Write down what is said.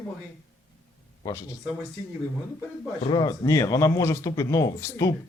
Вимоги, ну, Ваша честь. Самостійні вимоги. Ну, передбачено. Це. Ні, вона може вступити, но вступ.